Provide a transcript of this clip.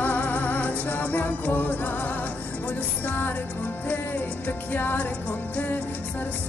Baciami ancora, voglio stare con te, invecchiare con te, stare.